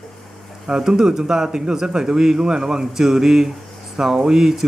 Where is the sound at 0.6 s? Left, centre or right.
Right.